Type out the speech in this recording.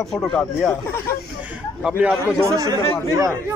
Photo काट लिया, अपने आप को दो हिस्सों में बांट लिया।